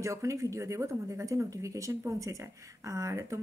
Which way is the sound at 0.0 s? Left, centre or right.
Right.